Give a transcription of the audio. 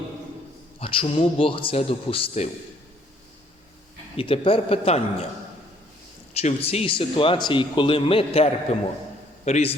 А чому Бог це допустив? І тепер питання, чи в цій ситуації, коли ми терпимо